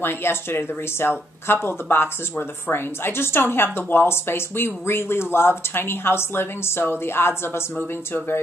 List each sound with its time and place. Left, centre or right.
0.0 s speech: left